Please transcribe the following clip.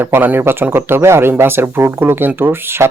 পোনা নির্বাচন করতে হবে। আর এই মাছের ব্রুডগুলো কিন্তু 7